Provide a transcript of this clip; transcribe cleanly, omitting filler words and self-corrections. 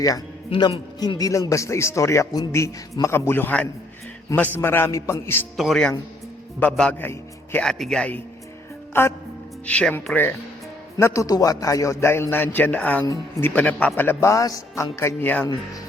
Na hindi lang basta istorya kundi makabuluhan. Mas marami pang istoryang babagay kay Ate Guy. At syempre, natutuwa tayo dahil nandyan ang hindi pa napapalabas ang kanyang